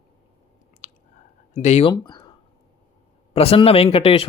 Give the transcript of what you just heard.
தெய்வம் பிரசன்ன வெங்கடேஸ்வர.